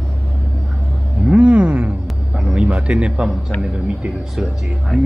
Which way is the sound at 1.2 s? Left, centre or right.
Centre.